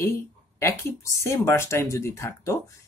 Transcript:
এই একই same burst time যদি থাকতো।